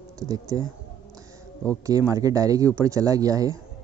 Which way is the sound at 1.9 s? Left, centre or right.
Centre.